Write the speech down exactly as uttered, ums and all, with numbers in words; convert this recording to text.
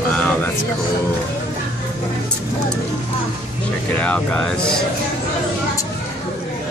Wow, that's cool. Check it out, guys.